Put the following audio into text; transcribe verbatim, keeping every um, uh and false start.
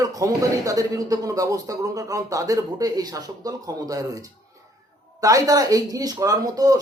ক্ষমতা নেই তাদের বিরুদ্ধে কোনো ব্যবস্থা গ্রহণ করার, কারণ তাদের ভোটে এই শাসক দল ক্ষমতায় রয়েছে। তাই তারা এই জিনিস করার মতো।